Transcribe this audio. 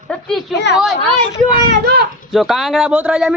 જો કાંગડા બોતરા.